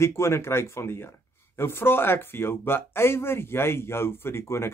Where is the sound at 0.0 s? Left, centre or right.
Left.